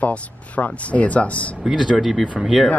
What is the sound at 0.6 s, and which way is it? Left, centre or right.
Speech, left.